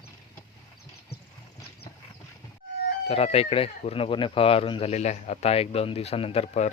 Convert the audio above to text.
तर आता इकडे पूर्णपणे फवारून झालेलं आहे. आता 1-2 दिवसानंतर.